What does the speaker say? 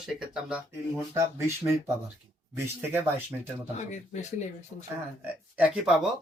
সেক্ষেত্রে আমরা 3 ঘন্টা 20 মিনিট পাবো আর কি, 20 থেকে 22 মিনিটের মতো। হ্যাঁ, একই পাবো।